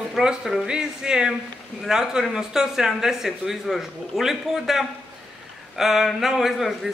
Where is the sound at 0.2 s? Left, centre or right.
Centre.